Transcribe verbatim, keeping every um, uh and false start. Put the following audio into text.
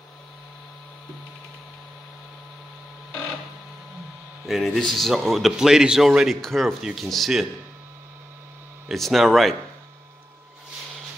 And this is, the plate is already curved, you can see it. It's not right.